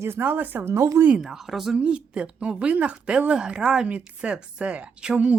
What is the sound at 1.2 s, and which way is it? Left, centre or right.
Speech, centre.